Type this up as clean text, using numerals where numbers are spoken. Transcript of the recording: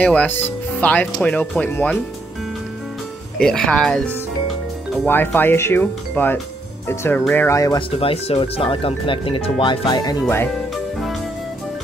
iOS 5.0.1. It has a Wi-Fi issue, but it's a rare iOS device, so it's not like I'm connecting it to Wi-Fi anyway.